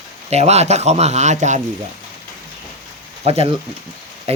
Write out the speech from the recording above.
แต่ว่าถ้าเขามาหาอาจารย์อีกอะ เขาจะ